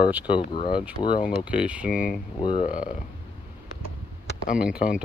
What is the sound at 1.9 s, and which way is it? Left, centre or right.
Speech, left.